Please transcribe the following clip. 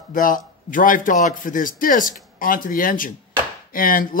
the drive dog for this disc onto the engine. And